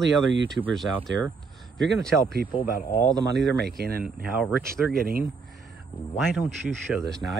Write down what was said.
The other YouTubers out there, if you're going to tell people about all the money they're making and how rich they're getting, why don't you show this? Now,